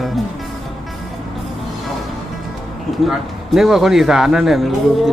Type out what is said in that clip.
นึกว่าคนอีสานนั่นเนี่ย